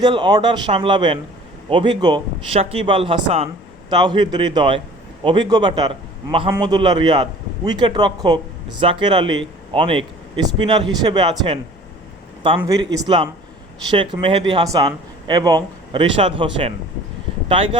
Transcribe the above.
Middle order সামলাবেন অভিজ্ঞ সাকিব আল হাসান, তাওহিদ হৃদয়, অভিজ্ঞ batter Mahmudullah Riyad, wicket রক্ষক জাকের আলী অনিক, স্পিনার হিসেবে আছেন তানভীর ইসলাম, শেখ মেহেদী হাসান এবং রিশাদ হোসেন। টাইগার।